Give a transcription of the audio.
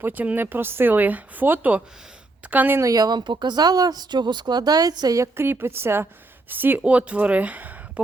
Потім не просили фото. Тканину я вам показала, з чого складається, як кріпиться, всі отвори.